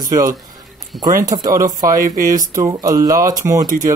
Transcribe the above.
As well. Grand Theft Auto 5 is to a lot more detailed.